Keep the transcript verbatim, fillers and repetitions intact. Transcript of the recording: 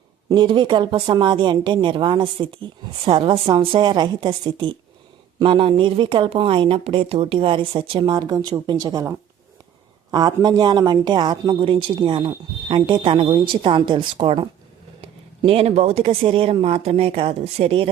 నిర్వికల్ప సమాధి అంటే నిర్వాణ స్థితి, సర్వ సంశయ రహిత స్థితి. మనం నిర్వికల్పం అయినప్పుడే తోటివారి సత్యమార్గం చూపించగలం. ఆత్మజ్ఞానం అంటే ఆత్మ గురించి జ్ఞానం, అంటే తన గురించి తాను తెలుసుకోవడం. నేను భౌతిక శరీరం మాత్రమే కాదు, శరీర.